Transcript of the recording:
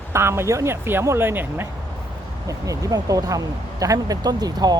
ตามมาเยอะเนี่ยเสียหมดเลยเนี่ยเห็นไหม เนี่ยที่บางโตทำจะให้มันเป็นต้นสีทอง